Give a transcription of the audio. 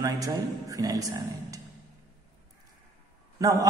Nitrile phenyl cyanide. Now